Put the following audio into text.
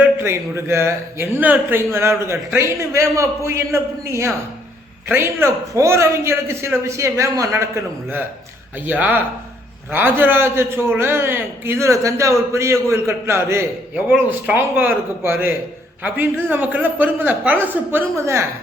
Train விடுங்க, என்ன train வேணாலும் விடுங்க, ட்ரெயின் வேகமாக போய் என்ன புண்ணியம்? ட்ரெயினில் போகிறவங்களுக்கு சில விஷயம் வேகமாக நடக்கணும்ல. ஐயா, ராஜராஜ சோழன் இதில் தஞ்சாவூர் பெரிய கோயில் கட்டினாரு, எவ்வளவு ஸ்ட்ராங்காக இருக்கு பாரு அப்படின்றது நமக்கெல்லாம் பெருமை தான். பழசு பெருமை தான்.